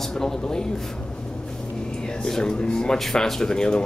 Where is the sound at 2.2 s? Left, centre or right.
Centre.